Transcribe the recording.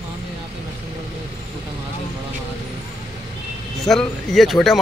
यहाँ पे नरसिंहगढ़ में छोटा महादेव, बड़ा महादेव। सर ये छोटा।